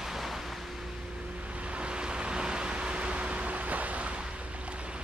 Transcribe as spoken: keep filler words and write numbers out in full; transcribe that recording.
(no speech)